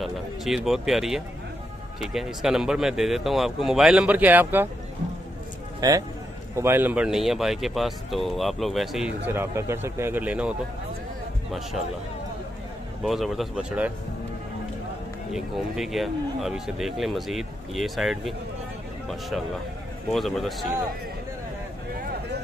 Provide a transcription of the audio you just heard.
चीज़ बहुत प्यारी है। ठीक है, इसका नंबर मैं दे देता हूँ आपको। मोबाइल नंबर क्या है आपका? है मोबाइल नंबर नहीं है भाई के पास, तो आप लोग वैसे ही इनसे राब्ता कर सकते हैं अगर लेना हो तो। माशाअल्लाह बहुत ज़बरदस्त बछड़ा है। ये घूम भी गया, आप इसे देख लें मज़ीद। ये साइड भी माशाअल्लाह बहुत ज़बरदस्त चीज़ है।